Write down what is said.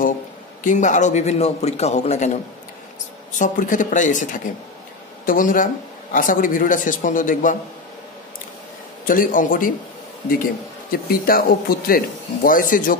হোক কিংবা আরও বিভিন্ন পরীক্ষা হোক না কেন, সব পরীক্ষাতে প্রায় এসে থাকে। তো বন্ধুরা, আশা করি ভিডিওটা শেষ পর্যন্ত দেখবা। চলি অঙ্কটি দিকে, যে পিতা ও পুত্রের বয়সে যোগ।